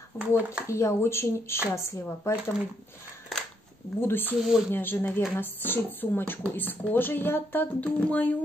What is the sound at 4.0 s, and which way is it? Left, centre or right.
Speech, left.